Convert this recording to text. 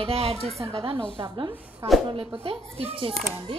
మైదా add చేస్తాం కదా, no problem. Cornflour లేకపోతే స్కిప్ చేసేయండి.